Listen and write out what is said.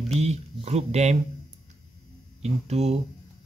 B group them into.